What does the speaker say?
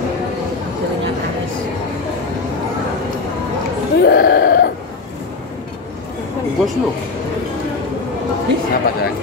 Akhirnya nangis. Bos lu. Kenapa, Cang?